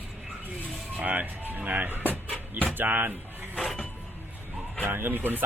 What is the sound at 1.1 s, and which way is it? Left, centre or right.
Speech, right.